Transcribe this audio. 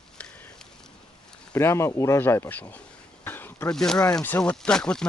Прямо урожай пошел. Пробираемся вот так вот.